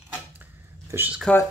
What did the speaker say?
Fish is cut.